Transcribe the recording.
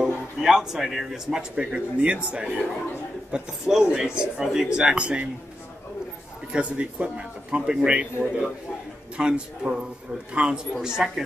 The outside area is much bigger than the inside area, but the flow rates are the exact same because of the equipment, the pumping rate or the tons per or pounds per second.